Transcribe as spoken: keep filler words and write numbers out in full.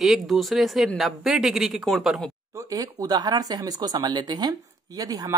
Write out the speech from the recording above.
एक दूसरे से नब्बे डिग्री के कोण पर हो। तो एक उदाहरण से हम इसको समझ लेते हैं। यदि हम।